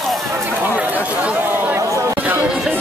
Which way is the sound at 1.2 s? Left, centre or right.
Right.